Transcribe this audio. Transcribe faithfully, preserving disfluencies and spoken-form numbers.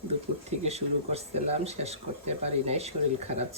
দুপুর থেকে শুরু করছিলাম, শেষ করতে পারি নাই, শরীর খারাপ।